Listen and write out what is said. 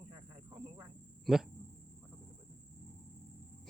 หาขายข้อมือวัน เนอะ